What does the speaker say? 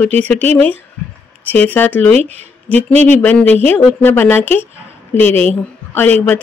छोटी छोटी मैं 6-7 लोई जितनी भी बन रही है उतना बना के ले रही हूँ। और एक बर्तन।